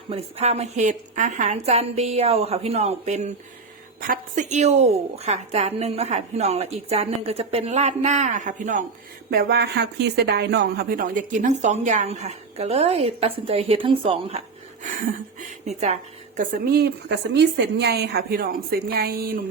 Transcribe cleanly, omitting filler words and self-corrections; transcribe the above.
มื้อนี้สิพามาเฮ็ดอาหารจานเดียวค่ะพี่น้องเป็น ผัดซีอิ๊วค่ะ จานหนึ่งเนาะค่ะพี่น้องและอีกจานหนึ่งก็จะเป็นราดหน้าค่ะ พี่น้องแบบว่าฮักพี่เสียดายน้องค่ะ พี่น้องอยากกินทั้งสองอย่างค่ะ ก็เลยตัดสินใจเฮ็ดทั้งสองค่ะ นี่จ้ะก็จะมีเส้นใหญ่ค่ะ พี่น้องเส้นใหญ่